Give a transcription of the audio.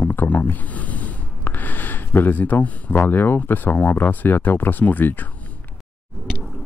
Como que é o nome. Beleza, então? Valeu, pessoal. Um abraço e até o próximo vídeo.